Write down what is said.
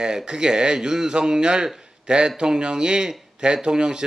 그게 윤석열 대통령이 대통령실.